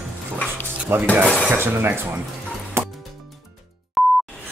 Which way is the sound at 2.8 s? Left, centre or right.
Right.